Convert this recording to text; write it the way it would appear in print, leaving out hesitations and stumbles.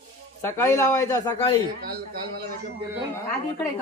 सकाळी लावायचा, सकाळी. काल मला मेकअप केलेला. आधी इकडे.